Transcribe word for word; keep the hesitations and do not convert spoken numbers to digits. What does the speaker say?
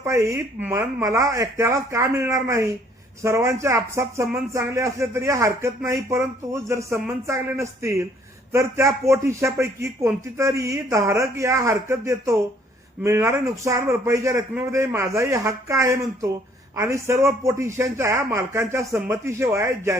भरपाई मन मला एकट्यालाच का मिळणार नाही? सर्वांचे आपसात संबंध चांगले असले तरी हरकत नाही, परंतु जर संबंध चांगले नसतील तर त्या पोट हिश्श्यापैकी कोणती तरी धारक या हरकत देतो. मिळणारे नुकसान भरपाईच्या रकमेमध्ये माझाही हक्क आहे म्हणतो आणि सर्व पोट हिश्श्यांच्या मालकांच्या संमतीशिवाय. ज्या.